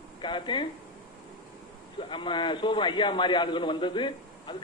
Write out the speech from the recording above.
நம்ம சோபன் ஐயா மாதிரி ஆளுகளும் வந்தது.